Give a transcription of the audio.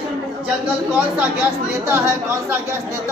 जंगल कौन सा गैस लेता है, कौन सा गैस देता।